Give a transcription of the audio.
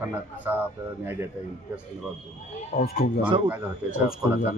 लोकांना कसा आपल्याला न्याय देता येईल त्या संदर्भात बोललो. पाऊस खूप झाला. मागे काय झालं त्याच्या पाऊस खूप झाला.